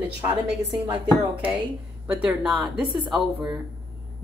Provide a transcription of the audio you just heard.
To try to make it seem like they're okay, but they're not. This is over.